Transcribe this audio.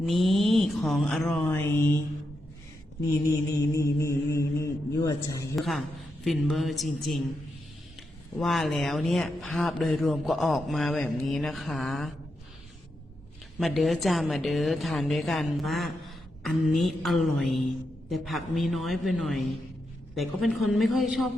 นี่ของอร่อย นี่นี่นี่นี่นี่นี่นี่ยั่วใจค่ะ ฟินเวอร์จริงๆ ว่าแล้วเนี่ย ภาพโดยรวมก็ออกมาแบบนี้นะคะ มาเด้อจ้ามาเด้อทานด้วยกันว่า อันนี้อร่อย แต่ผักมีน้อยไปหน่อย แต่ก็เป็นคนไม่ค่อยชอบ